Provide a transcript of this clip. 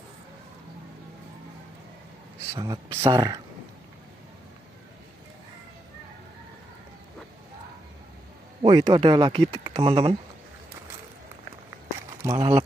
Sangat besar. Wah, itu ada lagi teman-teman. Malah